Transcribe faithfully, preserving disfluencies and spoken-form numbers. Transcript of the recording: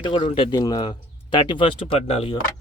కూడా ఉంటుంది దీని థర్టీ ఫస్ట్ పద్నాలుగు.